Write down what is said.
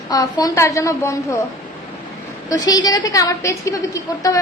Phone তার জন্য বন্ধ। তো সেই জায়গা থেকে আমার পেজ কিভাবে কি করতে হবে।